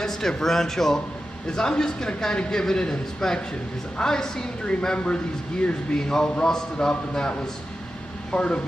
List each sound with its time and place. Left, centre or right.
0.0 s speech: centre